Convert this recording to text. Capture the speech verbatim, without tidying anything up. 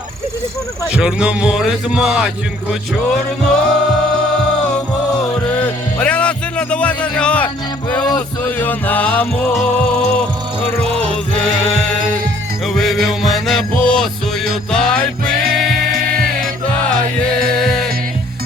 Чорноморець, матінко, Чорноморець. Мар'яна Васильівна, давай зажигай. Висою на морози. Вивів мене босою та й питає.